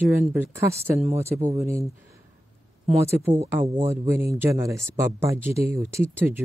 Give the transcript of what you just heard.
Nigerian broadcaster and multiple award-winning journalist Babajide Otitoju